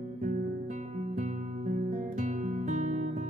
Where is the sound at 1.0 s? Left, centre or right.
Right.